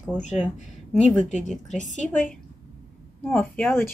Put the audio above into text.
Уже не выглядит красивой. Ну а фиалочки.